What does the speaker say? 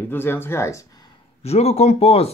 R$ 1.200. Juro composto.